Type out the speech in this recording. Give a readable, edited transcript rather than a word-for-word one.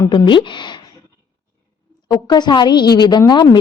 ఉంటుంది. ఒక్కసారి ఈ విధంగా.